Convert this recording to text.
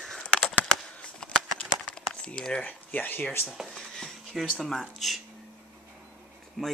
Theater. Yeah, here's the match.